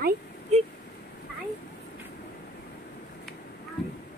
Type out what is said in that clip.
Nej. Nej.